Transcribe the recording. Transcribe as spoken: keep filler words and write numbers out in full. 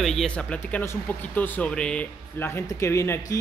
Belleza, platícanos un poquito sobre la gente que viene aquí.